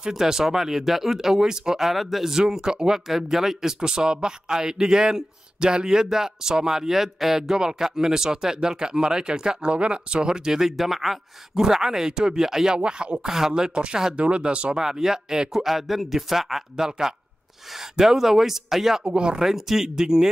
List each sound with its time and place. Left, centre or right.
0.0 s speech: centre